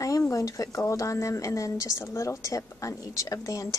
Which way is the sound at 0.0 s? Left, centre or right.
Left.